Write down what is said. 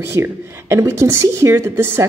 Here. And we can see here that this